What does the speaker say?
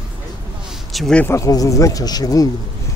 Si vous voulez pas qu'on vous voit, cachez-vous.